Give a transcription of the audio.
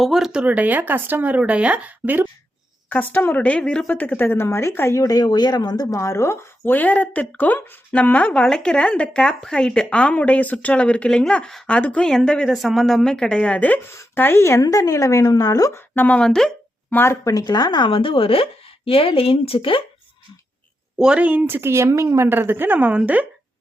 ஒவ்வொருத்தருடைய கஸ்டமருடைய விருப்பத்துக்கு தகுந்த மாதிரி கையுடைய உயரம் வந்து மாறும். உயரத்திற்கும் நம்ம வளைக்கிற இந்த கேப் ஹைட்டு, ஆமுடைய சுற்றளவு இருக்கு இல்லைங்களா, அதுக்கும் எந்த வித சம்மந்தமுமே கிடையாது. கை எந்த நீளம் வேணும்னாலும் நம்ம வந்து மார்க் பண்ணிக்கலாம். நான் வந்து ஒரு 7 இன்ச்சுக்கு 1 இன்ச்சுக்கு எம்மிங் பண்ணுறதுக்கு நம்ம வந்து